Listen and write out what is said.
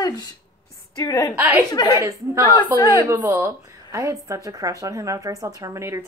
College student. That is not believable. I had such a crush on him after I saw Terminator.